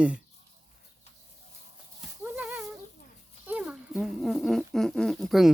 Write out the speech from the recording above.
เพิ่ง